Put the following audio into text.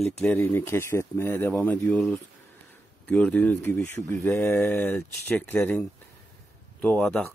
Güzelliklerini keşfetmeye devam ediyoruz. Gördüğünüz gibi şu güzel çiçeklerin doğada.